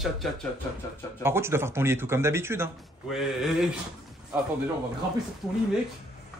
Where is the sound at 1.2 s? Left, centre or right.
Centre.